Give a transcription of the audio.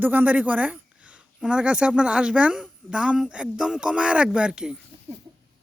দোকানদারি করে, ওনার কাছে আপনার আসবেন, দাম একদম কমায় রাখবে আর কি।